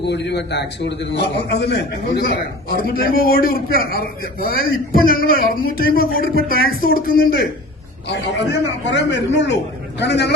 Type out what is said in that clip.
കോടി രൂപ ടാക്സ് കൊടുത്തിരുന്നു. അതന്നെ, 650 കോടി ഉറുപ്പ്യ. അതായത് ഇപ്പൊ ഞങ്ങൾ 650 കോടി ഉറുപ്പ്യ ടാക്സ് കൊടുക്കുന്നുണ്ട്. അത് ഞാൻ പറയാൻ വരുന്നുള്ളൂ. കാരണം ഞങ്ങൾ.